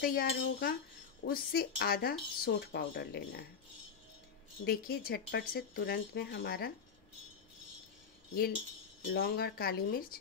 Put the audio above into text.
तैयार होगा उससे आधा सोंठ पाउडर लेना है। देखिए झटपट से तुरंत में हमारा ये लौंग और काली मिर्च।